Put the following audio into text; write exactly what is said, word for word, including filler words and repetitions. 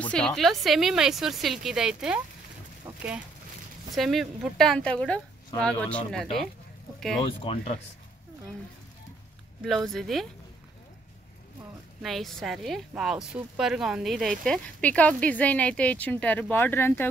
Silk లో semi Mysore silk ఇదైతే. Okay, semi బుట్ట అంతా కూడా బాగా వచ్చింది. Okay, blouse contrast blouse ఇది. Nice sari, wow super గా ఉంది. ఇదైతే పికాక్ డిజైన్ అయితే ఇచ్చుంటారు, బార్డర్ అంతా.